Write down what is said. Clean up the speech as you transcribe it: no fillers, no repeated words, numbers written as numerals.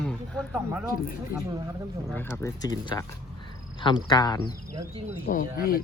ทุกคนต้องมาลอง นะครับท่านผู้ชม นะครับเจ๊จีนจะ ทำการ เนื้อจิ้งหรีด ปอกให้